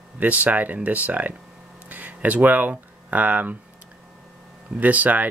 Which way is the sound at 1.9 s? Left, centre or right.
Right.